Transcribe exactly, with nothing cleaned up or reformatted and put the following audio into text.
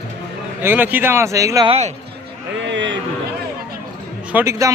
এগুলো কি দাম আছে? এগুলো হয় সঠিক দাম।